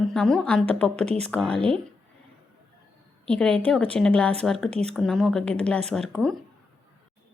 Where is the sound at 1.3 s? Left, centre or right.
Centre.